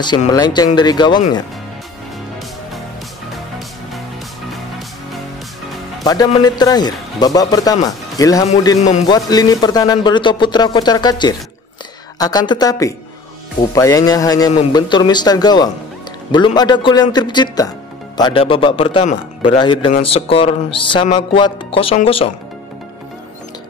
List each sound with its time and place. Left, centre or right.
0.0 s speech: centre
4.5 s music: centre
6.0 s speech: centre
19.9 s music: centre